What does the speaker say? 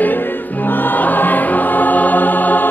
My